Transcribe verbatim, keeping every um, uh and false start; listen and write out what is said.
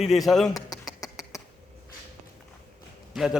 Di desa tu. Ndak.